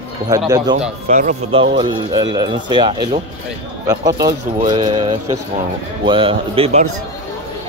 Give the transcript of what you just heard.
وهددهم، فرفضوا الانصياع له. فقطز وش اسمه وبيبرس.